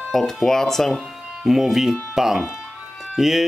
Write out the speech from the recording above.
Odpłacę, mówi Pan.